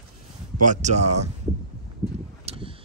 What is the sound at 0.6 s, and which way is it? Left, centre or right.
Speech, right.